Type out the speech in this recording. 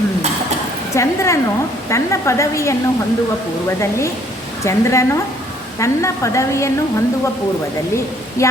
ಚಂದ್ರನು ತನ್ನ ಪದವಿಯನ್ನು ಹೊಂದುವ ಪೂರ್ವದಲ್ಲಿ, ಚಂದ್ರನು ತನ್ನ ಪದವಿಯನ್ನು ಹೊಂದುವ ಪೂರ್ವದಲ್ಲಿ.